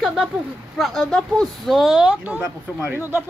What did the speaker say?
Eu dou pros outros. E não dá pro seu marido. E não dou pro